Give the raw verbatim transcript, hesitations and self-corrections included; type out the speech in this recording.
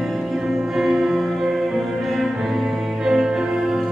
(no speech)